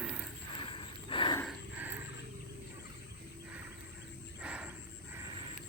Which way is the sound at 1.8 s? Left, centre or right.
Centre.